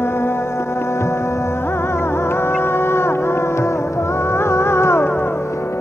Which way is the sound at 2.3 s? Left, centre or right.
Left.